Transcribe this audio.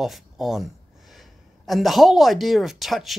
Off, on. And the whole idea of touching